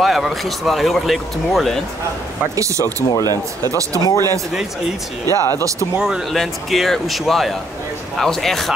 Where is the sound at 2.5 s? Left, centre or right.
Right.